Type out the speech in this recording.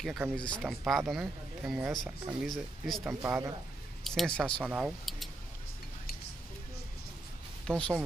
Aqui a camisa estampada, né? Temos essa camisa estampada, sensacional. Então são